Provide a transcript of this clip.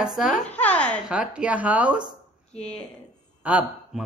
सा हट या हाउस। यस। अब।